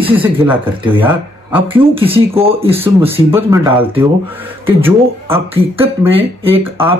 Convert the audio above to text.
किसी से गिला करते हो यार? आप क्यों किसी को इस मुसीबत में डालते हो कि जो हकीकत में एक आप।